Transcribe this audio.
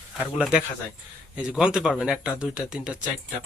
হাড়গুলা দেখা যায়। এই যে গনতে পারবেন, একটা, দুইটা, তিনটা, চারটা।